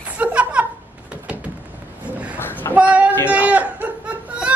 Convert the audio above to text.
Ma.